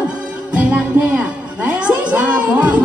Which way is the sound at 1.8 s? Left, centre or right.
Centre.